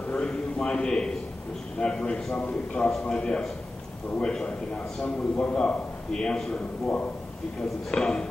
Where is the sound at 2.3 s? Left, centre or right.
Left.